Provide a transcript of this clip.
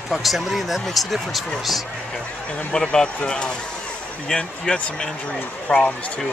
Proximity, and that makes a difference for us. Okay. And then what about you had some injury problems too.